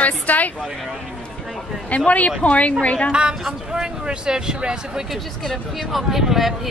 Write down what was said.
Estate. And what are you pouring, Rita? I'm pouring Reserve Shiraz. If we could just get a few more people out here.